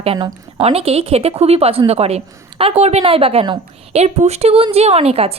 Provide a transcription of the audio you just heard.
কেন, অনেকেই খেতে খুবই পছন্দ করে। আর করবে নাই বা কেন, এর পুষ্টিগুণ যে অনেক আছে।